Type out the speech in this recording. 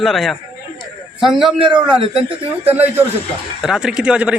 ह्या संगमनेरवरून आले, त्यांच्या तुम्ही त्यांना विचारू शकता. रात्री किती वाजेपर्यंत?